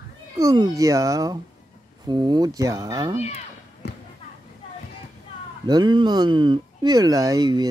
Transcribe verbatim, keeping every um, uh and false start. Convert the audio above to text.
更加复杂，人们越来越。